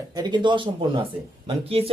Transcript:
এটা কিন্তু অসম্পূর্ণ আছে, মানে কি।